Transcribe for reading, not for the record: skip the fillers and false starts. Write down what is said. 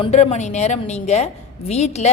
1.5 மணி நேரம் நீங்கள் வீட்டில்.